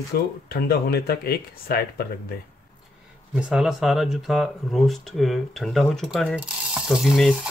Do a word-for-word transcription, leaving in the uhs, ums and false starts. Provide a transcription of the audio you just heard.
इसको ठंडा होने तक एक साइड पर रख दें। मसाला सारा जो था रोस्ट ठंडा हो चुका है, तो अभी मैं।